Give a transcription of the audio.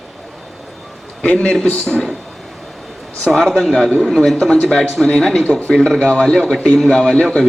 ఏం నేర్పిస్తుంది? స్వార్థం కాదు. నువ్వు ఎంత మంచి బ్యాట్స్మెన్ అయినా నీకు ఒక ఫీల్డర్ కావాలి, ఒక టీం కావాలి, ఒక.